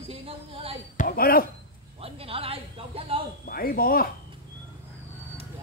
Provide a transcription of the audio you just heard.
Xiên nó quýnh ở đây. Còn coi đâu? Quýnh cái nữa đây, cho chết luôn. Bảy bo.